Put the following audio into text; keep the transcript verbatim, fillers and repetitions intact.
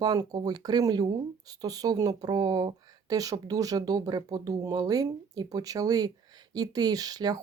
Банкової Кремлю стосовно про те, щоб дуже добре подумали і почали йти шляхом.